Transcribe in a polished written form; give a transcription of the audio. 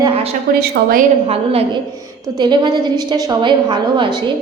আশা করি সবাইয়ের ভালো লাগে। তো তেলে ভাজা জিনিসটা সবাই ভালোবাসে।